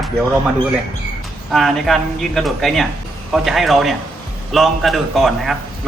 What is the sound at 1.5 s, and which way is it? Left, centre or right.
A man's voice, centre.